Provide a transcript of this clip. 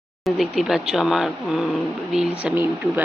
দেখতেই পাচ্ছ আমার রিলস আমি ইউটিউবে।